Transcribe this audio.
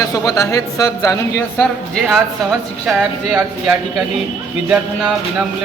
सोबत आहेत सर, जाणून घेऊया. सर, जे आज सहज शिक्षा ॲप जे आज या ठिकाणी विद्यार्थ्यांना विनामूल्य.